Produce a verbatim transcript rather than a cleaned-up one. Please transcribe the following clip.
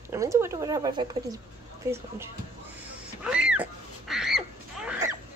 I wonder what would happen if I put his face on.